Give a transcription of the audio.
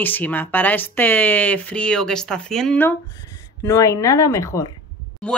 Buenísima. Para este frío que está haciendo, no hay nada mejor.